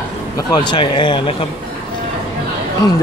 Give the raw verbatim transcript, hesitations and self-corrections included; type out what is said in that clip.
นครชัยแอร์นะครับ